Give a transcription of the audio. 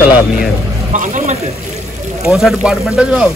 तालाब नहीं है। कौन सा डिपार्टमेंट है जनाब?